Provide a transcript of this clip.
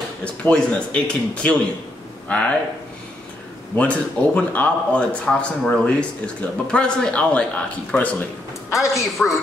It's poisonous. It can kill you. All right? Once it's opened up, all the toxin release is good. But personally, I don't like ackee, personally. Ackee fruit.